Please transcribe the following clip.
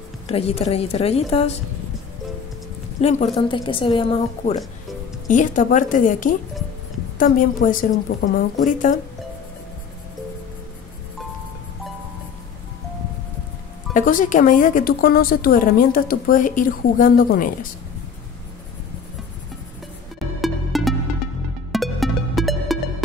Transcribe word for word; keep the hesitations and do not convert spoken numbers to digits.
Rayitas, rayitas, rayitas. Lo importante es que se vea más oscura. Y esta parte de aquí también puede ser un poco más oscurita. La cosa es que a medida que tú conoces tus herramientas, tú puedes ir jugando con ellas.